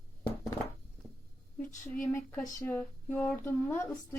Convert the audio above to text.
3 yemek kaşığı yoğurdumla.